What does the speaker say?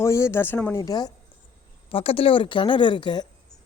போய் தரிசனம் பண்ணிவிட்டு பக்கத்தில் ஒரு கிணறு இருக்குது.